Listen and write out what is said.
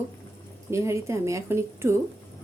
নেহারিতে আমি এখন একটু